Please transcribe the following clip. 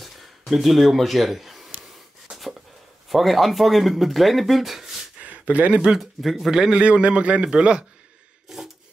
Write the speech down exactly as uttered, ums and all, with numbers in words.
Mit die Leo Schere. Fangen, anfangen mit, mit kleinen Bild. Für kleine Bild, für, für kleine Leo nehmen wir kleine Böller.